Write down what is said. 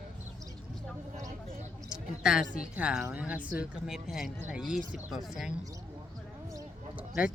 เป็นตาสีขาวนะคะ ซื้อก็ไม่แพงเท่าไหร่20กว่าแฟรงค์ และ